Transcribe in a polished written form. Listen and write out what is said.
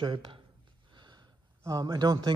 Shape. I don't think